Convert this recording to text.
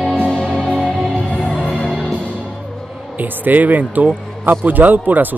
Este evento, apoyado por